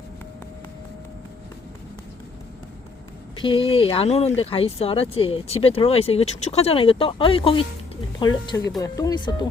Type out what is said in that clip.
비 안 오는데 가 있어. 알았지? 집에 들어가 있어. 이거 축축하잖아. 이거 어이, 거기 벌레, 저기 뭐야. 똥 있어, 똥.